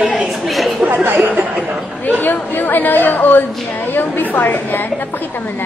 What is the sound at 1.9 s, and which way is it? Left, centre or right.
A woman's voice, left.